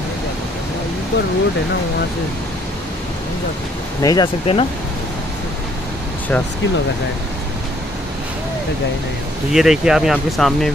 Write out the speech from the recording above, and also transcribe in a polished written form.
ऊपर रोड है ना, वहाँ से नहीं जा सकते ना। अच्छा, मुश्किल होगा शायद, तो ये देखिए आप यहाँ पे सामने।